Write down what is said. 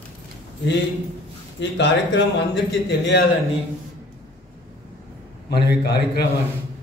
ఈ కార్యక్రమం అందరికీ తెలియాలని మనం ఈ కార్యక్రమాన్ని.